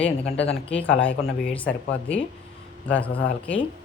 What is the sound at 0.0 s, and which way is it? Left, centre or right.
Speech, left.